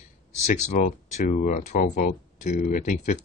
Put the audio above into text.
6 volt to 12 volt to I think